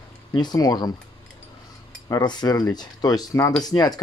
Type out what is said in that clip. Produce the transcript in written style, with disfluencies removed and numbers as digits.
Не сможем рассверлить. То есть надо снять.